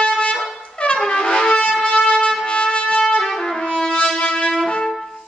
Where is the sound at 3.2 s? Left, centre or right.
Centre.